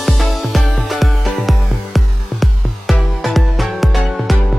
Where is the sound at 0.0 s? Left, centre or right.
Centre.